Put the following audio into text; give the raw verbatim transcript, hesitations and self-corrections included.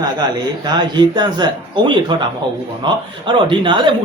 ကလေဒါရေသန့်စက်အုံးရေထွက်တာမဟုတ်ဘူးပေါ့နော်အဲ့တော့ဒီနားလည်မှု။